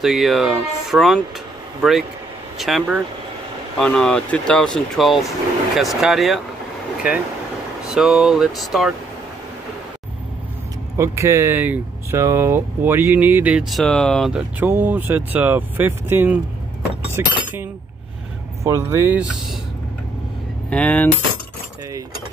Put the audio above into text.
The front brake chamber on a 2012 Cascadia. Okay, so let's start. Okay, so what do you need? It's the tools. It's 15, 16 for this, and a